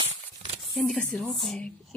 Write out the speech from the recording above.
Yang dikasih robek.